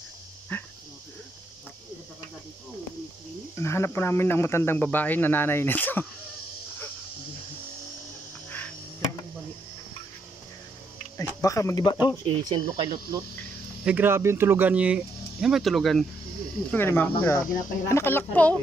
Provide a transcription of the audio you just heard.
Nahanap po namin ang matandang babae na nanay nito. Ay, baka magiba to. Tapos i-send mo kay Lutlot. Eh, grabe yung tulugan niya. Yan ba yung tulugan? Tulugan ni ma'am? Grabe. Ay, nakalak po. Oh.